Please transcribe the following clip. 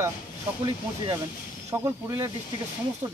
সকলেই পৌঁছে যাবেন। সকল পুরুলিয়া ডিস্ট্রিক্টের সমস্ত।